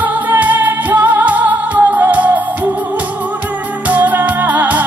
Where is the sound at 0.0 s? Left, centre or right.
Right.